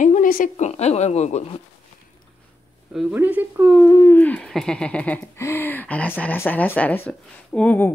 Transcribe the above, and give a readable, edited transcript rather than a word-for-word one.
아이고 내 새꿍. 아이고 아이고 아이고. 아이고 내 새꿍. 알았어 알았어 알았어 알았어. 오이구.